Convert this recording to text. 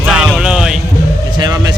ใจหนูเลย ไม่ใช่ว่าไม่